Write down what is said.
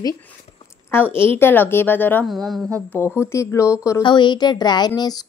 ଆଉ ଏଇଟା ଲଗେଇବା ଦ୍ୱାରା ମୋ ମୁହଁ ବହୁତ ହି ଗ୍ଲୋ କରୁ ଆଉ ଏଇଟା ଡ୍ରାଏନେସ୍।